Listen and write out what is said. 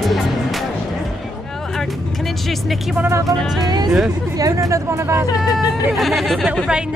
I can introduce Nikki, one of our volunteers. Yes. Fiona, another one of our. And then there's a little rain.